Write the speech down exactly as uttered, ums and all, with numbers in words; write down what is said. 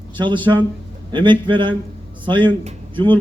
Çalışan, emek veren Sayın Cumhurbaşkanı.